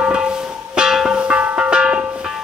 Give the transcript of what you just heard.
(no speech)